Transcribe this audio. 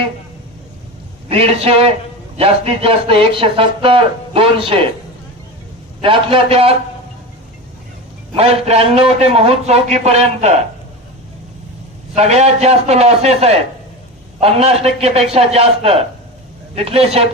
150, जास्तीत जास्त 170, 200. त्यातल्या त्यात मैल 93 ते महूद चौकीपर्यंत सगळ्यात जास्त लॉसेस आहेत, 50% पेक्षा जास्त. तिथले शेत.